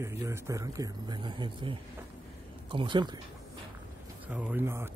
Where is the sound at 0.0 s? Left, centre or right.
Centre.